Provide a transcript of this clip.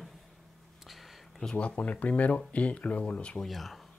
Los voy a poner primero y luego los voy a